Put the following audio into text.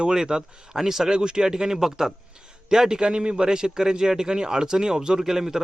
जवळ येतात आणि सगळ्या गोष्टी या ठिकाणी बघतात. त्या ठिकाणी मी बऱ्याच शेतकऱ्यांच्या या ठिकाणी अडचणी ऑब्झर्व केल्या मित्रांनो.